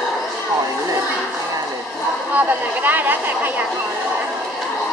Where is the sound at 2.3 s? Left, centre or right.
Right.